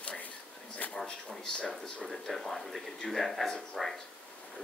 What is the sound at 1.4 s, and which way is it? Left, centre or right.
Speech, centre.